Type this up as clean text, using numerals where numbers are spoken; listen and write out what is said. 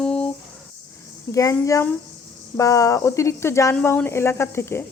গ্যাঞ্জাম বা অতিরিক্ত যানবাহন এলাকা থেকে।